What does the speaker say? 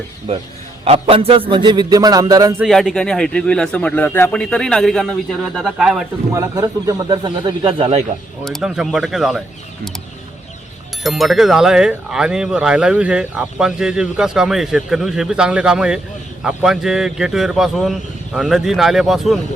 बर, आप्पांचंच म्हणजे विद्यमान आमदारांचं या ठिकाणी हायट्रिक होईल असं म्हटलं जातं. आपण इतरही नागरिकांना विचारूया. दादा, काय वाटतं तुम्हाला, खरंच तुमच्या मतदारसंघाचा विकास झालाय का? हो, एकदम 100% झाला आहे, 100% झाला आहे. आणि राहिला विषय, आप्पांचे जे विकास कामं आहे, शेतकऱ्यांविषयी बी चांगले कामं आहे. आप्पांचे गेटवेअरपासून, नदी नाल्यापासून.